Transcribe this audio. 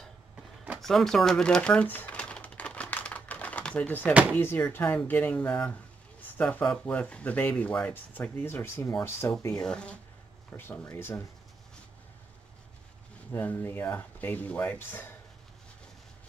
Some sort of a difference. I just have an easier time getting the stuff up with the baby wipes. It's like these seem more soapier for some reason than the baby wipes.